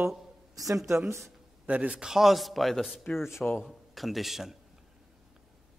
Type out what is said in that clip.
Symptoms that is caused by the spiritual condition.